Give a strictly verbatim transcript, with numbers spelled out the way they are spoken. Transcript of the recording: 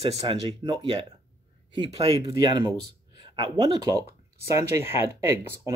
Said Sanjay, not yet. He played with the animals. At one o'clock, Sanjay had eggs on.